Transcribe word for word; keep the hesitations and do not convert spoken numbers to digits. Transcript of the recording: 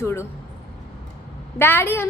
చూడు డాడీ.